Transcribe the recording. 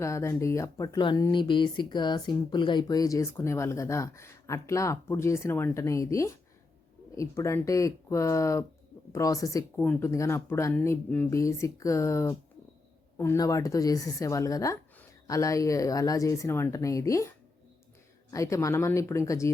కాదండి, అప్పట్లో అన్నీ బేసిక్గా సింపుల్గా అయిపోయి చేసుకునేవాళ్ళు కదా, అట్లా అప్పుడు చేసిన వంటనే ఇది. ఇప్పుడంటే ఎక్కువ ప్రాసెస్ ఎక్కువ ఉంటుంది, కానీ అప్పుడు అన్నీ బేసిక్ ఉన్న వాటితో చేసేసేవాళ్ళు కదా, అలా చేసిన వంటనే ఇది. అయితే మనమన్నీ ఇప్పుడు ఇంకా.